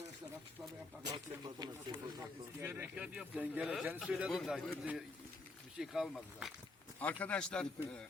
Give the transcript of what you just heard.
Açıklama yapmak isteyen, bu konuda konuşmak isteyen. Sen gerekeni söyledin daha şimdi bir şey kalmadı zaten. Arkadaşlar.